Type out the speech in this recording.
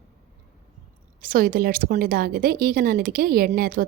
So ಇದು ಲಟ್ಸ್ಕೊಂಡಿದ್ದಾಗಿದೆ. ಈಗ ನಾನು ಇದಕ್ಕೆ ಎಣ್ಣೆ ಅಥವಾ